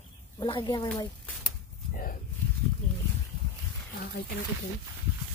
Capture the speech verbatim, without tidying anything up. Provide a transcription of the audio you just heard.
Malaki ganyan kayo, May. Yan. Nakakita ng itim.